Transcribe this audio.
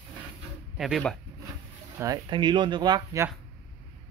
EV7. Đấy, thanh lý luôn cho các bác nhá.